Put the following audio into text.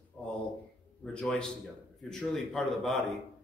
All rejoice together. If you're truly part of the body,